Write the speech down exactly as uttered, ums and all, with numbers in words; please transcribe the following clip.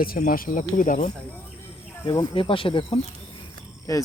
মাশাআল্লাহ খুবই দারুণ। এবং এ পাশে দেখুন, এই।